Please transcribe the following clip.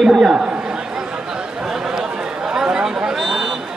Priya.